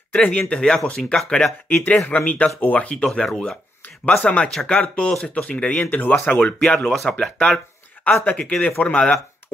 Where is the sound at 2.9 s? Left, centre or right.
Centre.